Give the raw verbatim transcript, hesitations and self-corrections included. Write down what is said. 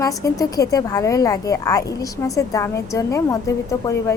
মাছ কিন্তু খেতে ভালোই লাগে। আর ইলিশ মাছের দামের জন্য মধ্যবিত্ত পরিবার।